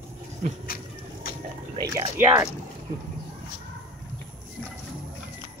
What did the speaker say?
Yan.